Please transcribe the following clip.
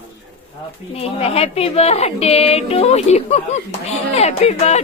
Happy birthday to you, happy.